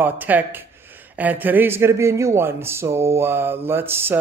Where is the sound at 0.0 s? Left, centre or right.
Centre.